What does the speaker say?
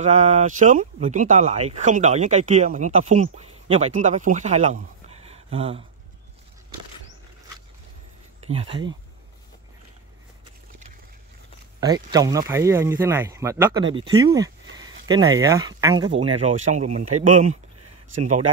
Ra sớm rồi chúng ta lại không đợi những cây kia mà chúng ta phun. Như vậy chúng ta phải phun hết hai lần. Cả nhà thấy. Đấy, trồng nó phải như thế này mà đất ở đây bị thiếu nha. Cái này ăn cái vụ này rồi xong rồi mình phải bơm xin vào đây.